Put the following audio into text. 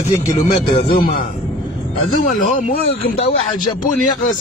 30 كيلومتر هذوما ال homework نتاع واحد جابوني يقرا.